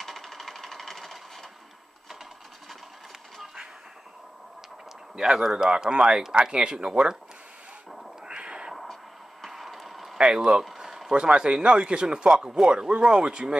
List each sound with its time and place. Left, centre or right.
0.0 s sewing machine: centre
5.1 s speech: centre
8.3 s a sound: right
9.5 s a sound: centre
10.2 s speech: right
11.1 s speech: right
13.2 s speech: right